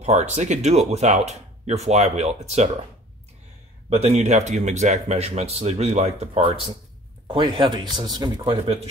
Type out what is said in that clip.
Parts. They could do it without your flywheel, etc. But then you'd have to give them exact measurements, so they really like the parts. Quite heavy, so it's going to be quite a bit to